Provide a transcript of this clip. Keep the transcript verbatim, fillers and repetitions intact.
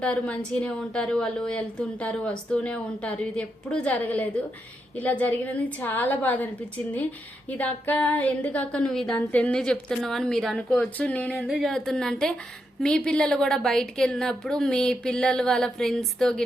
మంచిగానే ఉంటారు, వాళ్ళు వెళ్తుంటారు, వస్తూనే ఉంటారు. ఇది ఎప్పుడూ జరగలేదు. ఇలా జరిగినందుకు చాలా బాధ అనిపించింది. ఇది అక్క ఎందుకు అక్క నువ్వు ఇది అంత ఎందుకు చెప్తున్నావు అని మీరు అనుకోవచ్చు. నేను ఎందుకు చెప్తున్నా అంటే మీ పిల్లలు కూడా బయటికి వెళ్ళినప్పుడు మీ పిల్లలు వాళ్ళ ఫ్రెండ్స్తో.